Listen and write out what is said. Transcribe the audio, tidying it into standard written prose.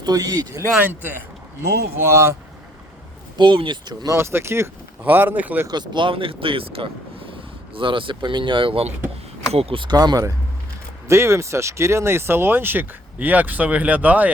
Стоїть, гляньте, нова. Повністю на ось таких гарних легкосплавних дисках. Зараз я поміняю вам фокус камери. Дивимося, шкіряний салончик, як все виглядає.